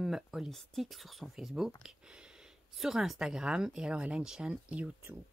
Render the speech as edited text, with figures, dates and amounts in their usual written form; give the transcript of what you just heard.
Holistique sur son Facebook, sur Instagram et alors elle a une chaîne YouTube.